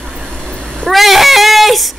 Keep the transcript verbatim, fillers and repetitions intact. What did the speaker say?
Race!